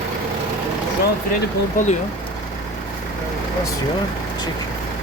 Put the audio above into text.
Şu an freni pompalıyor. Basıyor, çekiyor.